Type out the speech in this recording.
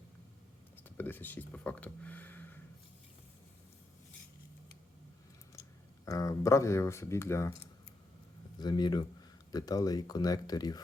156 по факту. Брав я його собі для заміру деталей, конекторів.